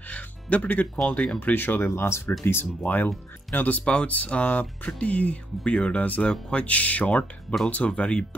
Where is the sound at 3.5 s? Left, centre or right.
Left.